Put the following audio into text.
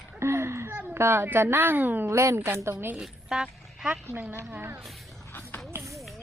ก็จะนั่งเล่นกันตรงนี้อีกสักพักหนึ่งนะคะ